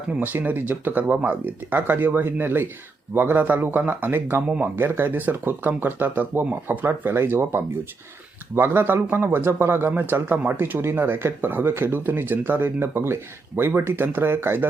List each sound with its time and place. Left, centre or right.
0.3 s speech: right